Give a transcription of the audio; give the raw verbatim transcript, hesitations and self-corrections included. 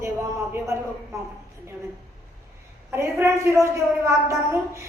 దేవా, మా ప్రియ పరలోకపు మా తండ్రి. మరి ఫ్రెండ్స్, ఈరోజు దేవుని వాగ్దానము.